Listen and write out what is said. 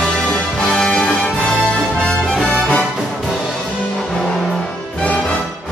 (no speech)